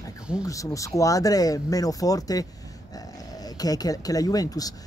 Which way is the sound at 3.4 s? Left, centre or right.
Centre.